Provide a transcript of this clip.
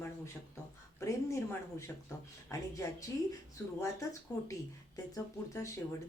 होऊ शकतं, प्रेम निर्माण होऊ शकतं. आणि ज्याची सुरुवातच खोटी त्याचा पुढचा शेवट.